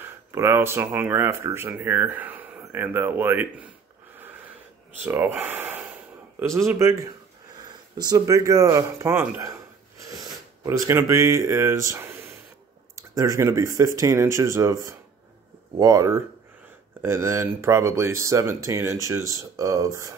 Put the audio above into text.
But I also hung rafters in here and that light. So this is a big pond. What it's going to be is there's going to be 15 inches of water and then probably 17 inches of